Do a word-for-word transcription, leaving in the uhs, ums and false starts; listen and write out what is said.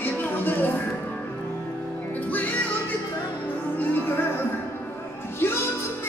You know that it will be done, little girl. For you to be.